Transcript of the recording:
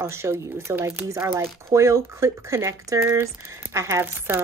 I'll show you. So like these are like coil clip connectors. I have some.